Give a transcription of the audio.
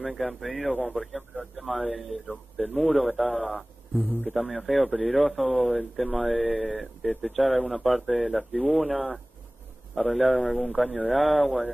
Que han pedido, como por ejemplo el tema del muro que está medio feo, peligroso, el tema de techar alguna parte de las tribunas, arreglar algún caño de agua.